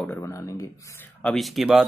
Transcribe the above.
Powder बना लेंगे। अब इसके बाद।